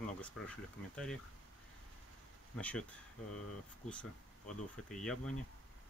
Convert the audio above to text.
Много спрашивали в комментариях насчет вкуса плодов этой яблони.